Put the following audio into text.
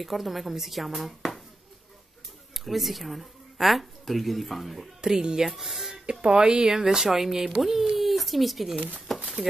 Ricordo mai come si chiamano. Come si chiamano? Eh? Triglie di fango. Triglie. E poi io invece ho i miei buonissimi spiedini. Quindi